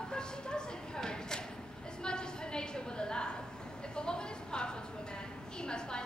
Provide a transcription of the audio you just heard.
Of course she does encourage him, as much as her nature will allow. If a woman is partial to a man, he must find